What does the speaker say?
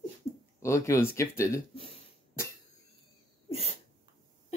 Look, it was gifted.